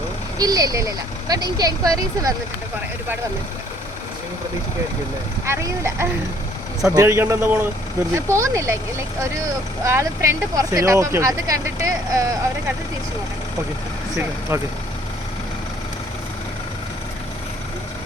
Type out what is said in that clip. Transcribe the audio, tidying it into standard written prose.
ഇല്ല ഇല്ല ഇല്ല ഇല്ല, ബട്ട് എനിക്ക് എൻക്വയറീസ് വന്നിട്ടുണ്ട്, കുറെ, ഒരുപാട് വന്നിട്ടുണ്ട്. പ്രതീക്ഷിക്കായിരിക്കും അല്ലേ? അറിയൂല. സദ്യ കഴിക്കാണ്ട് എന്താ പോണത്? നിർത്തി. പോകുന്നില്ല. ലൈക്ക് ഒരു ആള് ഫ്രണ്ട് പുറത്തുണ്ട്, അപ്പം അത് കണ്ടിട്ട് അവരെ കണ്ടിട്ട് തിരിച്ചു പോകണം. ഓക്കെ, ശരി, ഓക്കെ.